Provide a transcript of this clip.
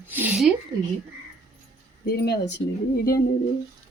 ఇది ఇది దీని మీద వచ్చింది. ఇది ఇదేంది ఇది?